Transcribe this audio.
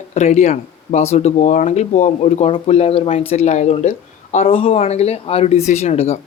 റെഡിയാണ്. ബാഴ്സ വിട്ട് പോവുകയാണെങ്കിൽ പോകാം, ഒരു കുഴപ്പമില്ലാത്തൊരു മൈൻഡ് സെറ്റിലായതുകൊണ്ട് അറോഹോ ആണെങ്കിൽ ആ ഒരു ഡിസിഷൻ എടുക്കാം.